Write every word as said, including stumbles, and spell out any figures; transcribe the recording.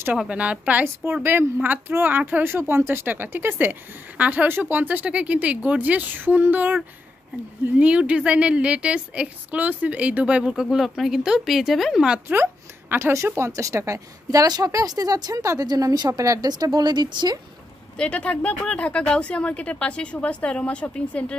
হবে না। আর প্রাইস পড়বে মাত্র আঠারোশো পঞ্চাশ টাকা, ঠিক আছে? আঠারোশো পঞ্চাশ টাকায় কিন্তু এই গর্জিয়াস সুন্দর নিউ ডিজাইনের লেটেস্ট এক্সক্লুসিভ এই দুবাই বোরকাগুলো আপনারা কিন্তু পেয়ে যাবেন মাত্র আঠারোশো পঞ্চাশ টাকায়। যারা শপে আসতে যাচ্ছেন তাদের জন্য আমি শপের অ্যাড্রেসটা বলে দিচ্ছি। তো এটা থাকবে পুরো ঢাকা গাউসিয়া মার্কেটের পাশে সুবাস্তু aroma shopping centre.